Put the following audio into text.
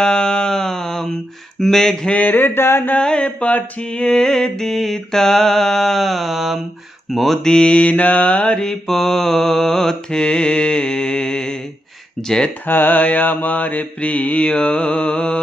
মেঘের ডানায় পাঠিয়ে দিতাম মদিনারি পথে, যেথায় আমার প্রিয়।